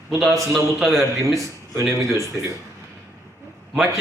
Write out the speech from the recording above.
Bu da aslında muta verdiğimiz önemi gösteriyor.